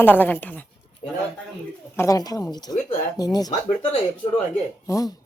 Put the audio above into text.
ಒಂದು ಅರ್ಧ ಗಂಟೆ ಅದ, ಅರ್ಧ ಗಂಟೆ ಅದ, ಮುಗೀತು. ಮುಗೀತ? ನಿನ್ನೆ. ಮತ್ ಬಿಡ್ತಾರ ಎಪಿಸೋಡ್ ಹಂಗೆ. ಹ್ಞೂ.